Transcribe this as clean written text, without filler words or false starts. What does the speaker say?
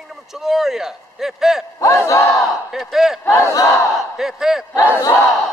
Kingdom of Taloria. Hip hip! Huzzah! Hip hip! Huzzah! Hip hip! Huzzah!